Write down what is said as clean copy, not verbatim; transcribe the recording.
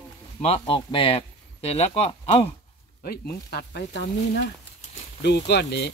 มาออกแบบเสร็จแล้วก็เอ้าเฮ้ยมึงตัดไปตามนี้นะ ดูก้อนนี้